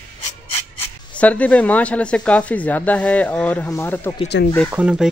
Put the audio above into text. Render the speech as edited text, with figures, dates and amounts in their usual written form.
सर्दी भाई माशाल्लाह से काफ़ी ज़्यादा है और हमारा तो किचन देखो ना भाई।